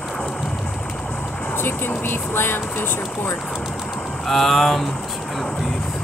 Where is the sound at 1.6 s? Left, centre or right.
Left.